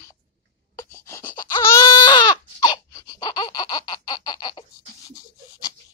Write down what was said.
(no speech)